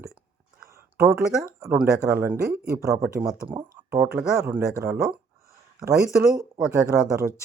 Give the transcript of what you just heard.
టోటల్గా 2 ఎకరాలండి ఈ ప్రాపర్టీ మొత్తము. టోటల్గా 2 ఎకరాలు. రైతులు 1 ఎకరా ధర వచ్చి.